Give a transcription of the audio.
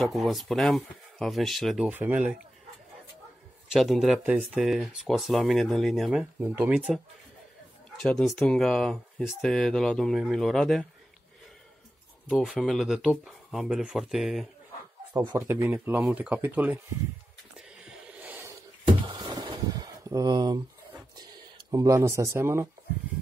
Cum vă spuneam, avem și cele două femele. Cea din dreapta este scoasă la mine din linia mea, din Tomiță. Cea din stânga este de la domnul Emil Oradea. Două femele de top, ambele stau foarte bine la multe capitole. În blană se aseamănă.